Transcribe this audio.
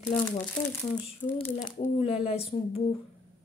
Là, on voit pas grand-chose. Là, ouh là là, ils sont beaux.